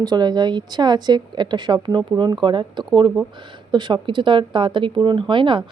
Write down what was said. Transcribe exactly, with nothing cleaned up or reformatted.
চলে যায়। ইচ্ছা আছে একটা স্বপ্ন পূরণ করার, তো করব। তো সব কিছু তো আর তাড়াতাড়ি পূরণ হয় না।